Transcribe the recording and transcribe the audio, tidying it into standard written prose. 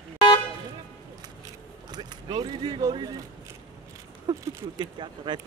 गौरी जी, गौरी जी। क्या कर रहा है?